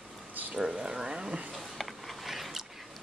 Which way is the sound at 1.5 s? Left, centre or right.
Centre.